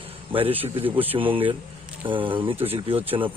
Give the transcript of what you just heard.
বাইরের শিল্পীদের পশ্চিমবঙ্গের মৃৎশিল্পী হচ্ছেন।